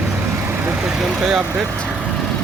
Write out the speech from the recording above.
এ পর্যন্তই আপডেট।